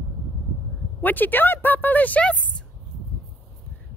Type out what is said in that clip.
What you doing, Popalicious?